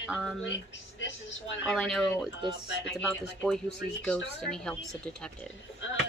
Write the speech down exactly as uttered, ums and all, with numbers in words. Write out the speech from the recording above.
Um, all I know, this it's about this boy who sees ghosts and he helps a detective.